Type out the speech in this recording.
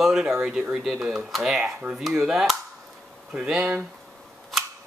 Loaded. I already did a review of that. Put it in.